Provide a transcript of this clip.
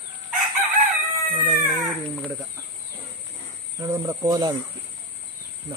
കോലാമി ഊരി നമുക്ക് എടുക്കാം. ഇതാണ് നമ്മുടെ കോലാമി.